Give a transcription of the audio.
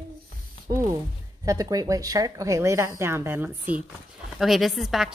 Ooh, is that the great white shark? Okay, lay that down, Ben. Let's see. Okay, this is back.